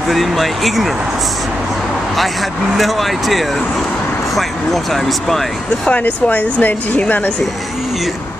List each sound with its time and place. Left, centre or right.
0.1 s speech: centre
2.7 s speech: centre
5.9 s speech: left